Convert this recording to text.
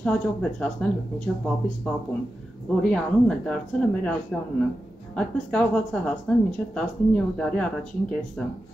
Չհաջողվեց հասնել մինչև պապիս պապուն, որի անունն էլ դարձել է մեր ազգանունը։ Այդպես կարողացա հասնել մինչև 19-րդ դարի առաջին կեսը։